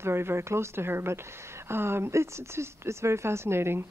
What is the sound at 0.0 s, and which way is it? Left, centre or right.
Speech, right.